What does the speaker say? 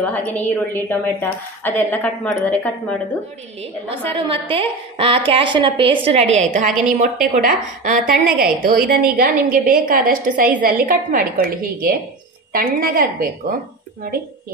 ಹಾಗೆಯೇ ಈರುಳ್ಳಿ, ಟೊಮೆಟೊ ಅದೆಲ್ಲ ಕಟ್ ಮಾಡಿದರೆ ಕಟ್ ಮಾಡೋದು. ನೋಡಿ ಇಲ್ಲಿ ಮೊಸರು ಮತ್ತು ಕ್ಯಾಶುನ ಪೇಸ್ಟ್ ರೆಡಿ ಆಯಿತು. ಹಾಗೆ ಈ ಮೊಟ್ಟೆ ಕೂಡ ತಣ್ಣಗೆ ಆಯಿತು. ಇದನ್ನೀಗ ನಿಮಗೆ ಬೇಕಾದಷ್ಟು ಸೈಜಲ್ಲಿ ಕಟ್ ಮಾಡಿಕೊಳ್ಳಿ. ಹೀಗೆ ತಣ್ಣಗಾಗಬೇಕು ನೋಡಿ.